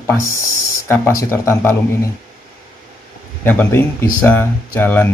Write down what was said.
Pas kapasitor tantalum ini. Yang penting bisa jalan